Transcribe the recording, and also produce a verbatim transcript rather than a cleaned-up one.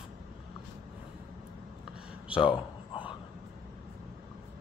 So.